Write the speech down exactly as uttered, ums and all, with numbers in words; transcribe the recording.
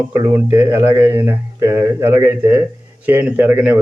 మొక్కలు ఉంటే ఎలాగైనా ఎలాగైతే చేను పెరగనివ్వదు.